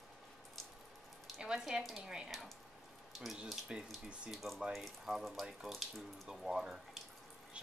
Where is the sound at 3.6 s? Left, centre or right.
Centre.